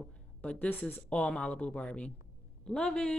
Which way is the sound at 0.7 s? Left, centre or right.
Left.